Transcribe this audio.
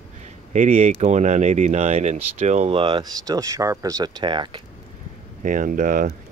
88 going on 89, and still sharp as a tack. And